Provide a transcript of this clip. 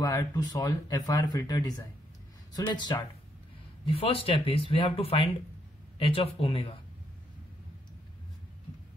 Required to solve FIR filter design. So let's start. The first step is we have to find H of omega.